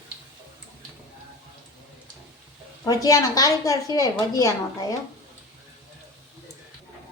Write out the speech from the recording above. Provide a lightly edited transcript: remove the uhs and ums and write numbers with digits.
ભજીયાના કારીગર સિવાય ભજીયા ન થાય હો.